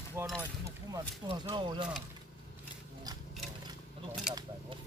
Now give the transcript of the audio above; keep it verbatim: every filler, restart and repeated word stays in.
Qua nói nó cũng mà tua rồi ya.